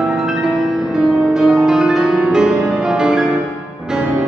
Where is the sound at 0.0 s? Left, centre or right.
Centre.